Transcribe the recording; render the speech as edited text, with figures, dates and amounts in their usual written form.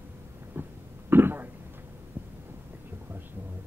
All right. Your question.